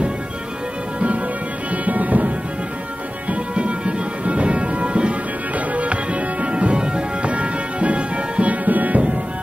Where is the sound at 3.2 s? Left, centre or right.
Right.